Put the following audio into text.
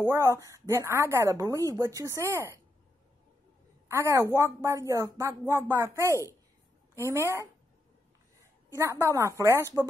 World, then I got to believe what you said. I got to walk by faith. Amen? Not by my flesh, but